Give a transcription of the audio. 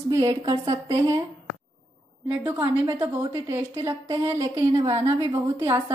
भी ऐड कर सकते हैं। लड्डू खाने में तो बहुत ही टेस्टी लगते हैं, लेकिन इन्हें बनाना भी बहुत ही आसान।